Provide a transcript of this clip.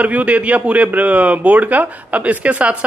Overview दे दिया पूरे board का। अब इसके साथ।